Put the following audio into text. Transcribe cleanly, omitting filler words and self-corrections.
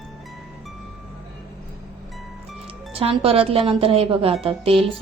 छान परतल्यानंतर हे बघा आता तेल.